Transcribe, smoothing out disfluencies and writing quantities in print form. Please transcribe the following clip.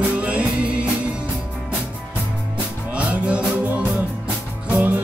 Lane. I got a woman.